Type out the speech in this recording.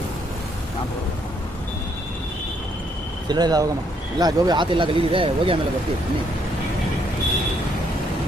ಚಿಲ್ಲರೆ ಇಲ್ಲ, ಹೋಗಮ್ಮ. ಇಲ್ಲ, ಜೋಬಿ ಆತಿಲ್ಲ, ಗಲೀಜಿದೆ, ಹೋಗಿ ಆಮೇಲೆ ಬರ್ತೀವಿ ಬನ್ನಿ.